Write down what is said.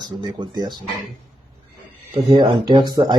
असू दे, कोणते असू दे. तर हे अंटॅक्स.